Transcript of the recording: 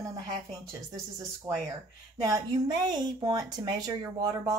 1.5 inches. This is a square. Now you may want to measure your water bottle.